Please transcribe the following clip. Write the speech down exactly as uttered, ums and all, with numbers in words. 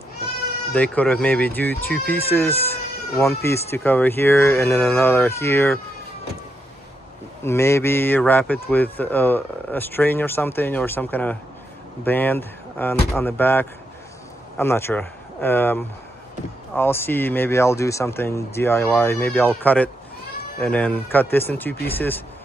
They could have maybe do two pieces, one piece to cover here and then another here. Maybe wrap it with a, a string or something, or some kind of band on, on the back. I'm not sure. Um, I'll see, maybe I'll do something D I Y. Maybe I'll cut it and then cut this in two pieces.